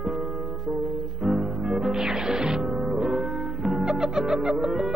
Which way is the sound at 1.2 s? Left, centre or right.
Centre.